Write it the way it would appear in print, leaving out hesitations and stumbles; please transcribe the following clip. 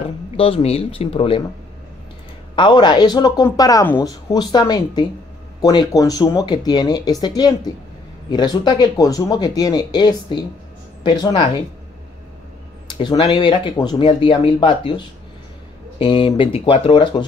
2000 sin problema. Ahora, eso lo comparamos justamente con el consumo que tiene este cliente. Y resulta que el consumo que tiene este personaje es una nevera que consume al día 1000 vatios. En 24 horas consume.